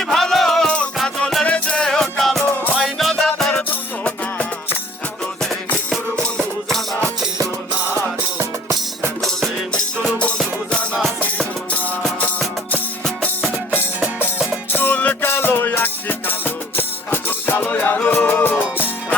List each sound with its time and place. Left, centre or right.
0.0 s music: centre
1.5 s music: centre
3.5 s music: centre
6.2 s music: centre
9.2 s music: centre; by 11.8 s left
14.7 s music: left